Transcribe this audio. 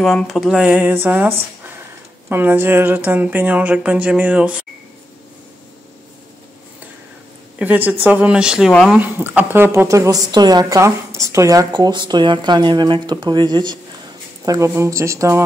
Podleję je zaraz. Mam nadzieję, że ten pieniążek będzie mi rósł. I wiecie, co wymyśliłam? A propos tego stojaka, nie wiem jak to powiedzieć. Tego bym gdzieś dała.